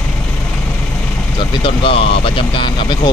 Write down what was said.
ส่วนพี่ต้นก็ประจำการกับแมคโคร